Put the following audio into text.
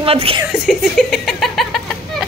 मत करो जीजी।